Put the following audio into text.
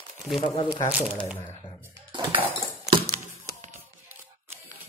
ดูครับว่าลูกค้าส่งอะไรมาครับ